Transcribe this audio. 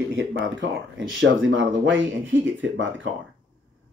Getting hit by the car and shoves him out of the way, and he gets hit by the car.